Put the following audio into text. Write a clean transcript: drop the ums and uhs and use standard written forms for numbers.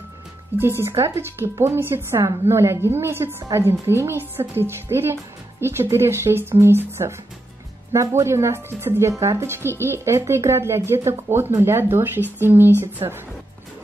Здесь есть карточки по месяцам: 0-1 месяц, 1-3 месяца, 3-4 и 4-6 месяцев. В наборе у нас 32 карточки, и эта игра для деток от 0 до 6 месяцев.